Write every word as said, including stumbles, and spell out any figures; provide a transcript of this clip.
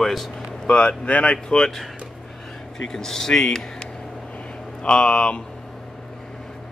Anyways, but then I put, if you can see, um,